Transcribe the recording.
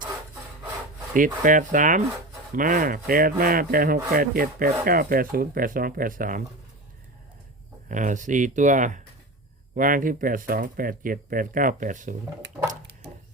ติด83มา8มา86 87 89 80 82 83สี่ตัว วางที่82 87 89 80